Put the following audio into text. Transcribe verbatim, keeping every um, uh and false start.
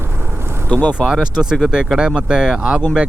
ತುಂಬ ಫಾರೆಸ್ಟ್ ಸಿಗುತ್ತೆ ಈ ಕಡೆ. ಮತ್ತು ಆಗುಂಬೆ.